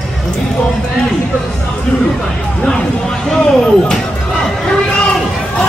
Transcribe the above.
He's going fast. He doesn't stop. 2, 1, go! Here we go!